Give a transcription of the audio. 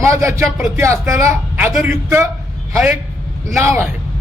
समाजाच्या प्रती असलेला आदरयुक्त हा एक नाव आहे.